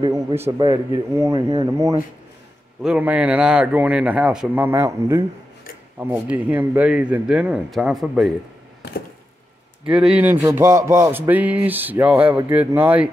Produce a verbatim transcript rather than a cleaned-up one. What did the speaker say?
It won't be so bad to get it warm in here in the morning. Little man and I are going in the house with my Mountain Dew. I'm gonna get him bathed and dinner and time for bed. Good evening from Pop Pop's Bees. Y'all have a good night.